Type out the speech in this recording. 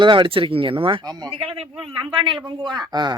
தான் வடிச்சிருக்கீங்க என்னமா? இந்த காலத்துல பூரா மம்பானையில பொங்குவோம்.